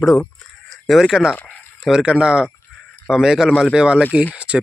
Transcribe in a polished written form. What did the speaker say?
ఇప్పుడు ఎవరికన్నా మేకలు మలిపే వాళ్ళకి.